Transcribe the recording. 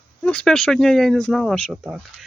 Ну, з першого дня я й не знала, що так.